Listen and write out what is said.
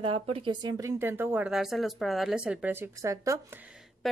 Da porque siempre intento guardárselos para darles el precio exacto.